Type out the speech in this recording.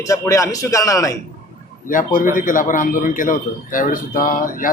याच्या पुढे आम्ही स्वीकारणार नाही. यापूर्वी देखील आपण आंदोलन केलं होतं, त्यावेळी सुद्धा या.